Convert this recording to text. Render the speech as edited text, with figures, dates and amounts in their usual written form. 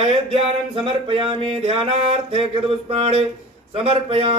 ध्यानं समर्पयामि। ध्यानार्थे कृतपुष्पाणि समर्पयामि।